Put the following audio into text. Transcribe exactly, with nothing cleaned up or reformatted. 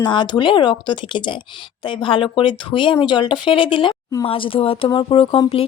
না ধুলে রক্ত থেকে যায়, তাই ভালো করে ধুয়ে আমি জলটা ফেলে দিলাম। মাছ ধোয়া তোমার পুরো কমপ্লিট।